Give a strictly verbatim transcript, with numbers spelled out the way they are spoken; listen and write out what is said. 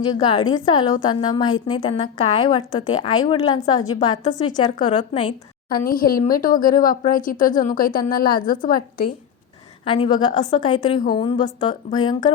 म्हणजे गाडी चालवताना माहीत नाही त्यांना काय वाटतं, ते आईवडिलांचा अजिबातच विचार करत नाहीत. आणि हेल्मेट वगैरे वापरायची तर जणू काही त्यांना लाजच वाटते. आणि बघा, असं काहीतरी होऊन बसतं भयंकर.